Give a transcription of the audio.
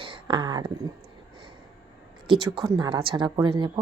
আর কিছুক্ষণ নাড়াচাড়া করে নেব।